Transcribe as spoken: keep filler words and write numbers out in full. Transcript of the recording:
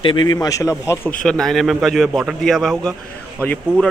पे भी माशाल्लाह बहुत खूबसूरत nine M M का जो है बॉर्डर दिया हुआ होगा और ये पूरा।